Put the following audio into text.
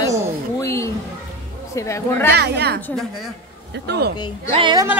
Uy, se ve algo raro. Ya, ya. Ya estuvo. Okay. Ya, llevémoslo.